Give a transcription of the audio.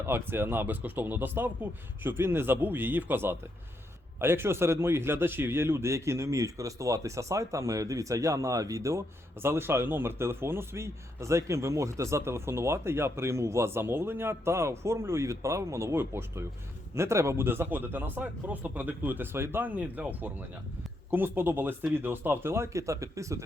Акція на безкоштовну доставку, щоб він не забув її вказати. А якщо серед моїх глядачів є люди, які не вміють користуватися сайтами, дивіться, я на відео залишаю номер телефону свій, за яким ви можете зателефонувати. Я прийму у вас замовлення та оформлю і відправимо Новою поштою. Не треба буде заходити на сайт, просто продиктуйте свої дані для оформлення. Кому сподобалось це відео, ставте лайки та підписуйтесь.